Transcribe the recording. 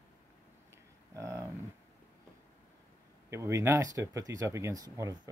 It would be nice to put these up against one of